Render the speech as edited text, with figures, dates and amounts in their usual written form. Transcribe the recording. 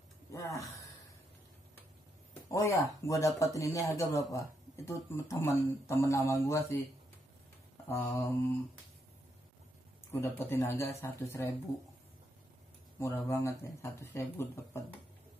Ya. Oh ya, gua dapetin ini harga berapa? Itu teman lama gua sih. Gua dapetin harga 100.000, murah banget ya, 100.000 dapat.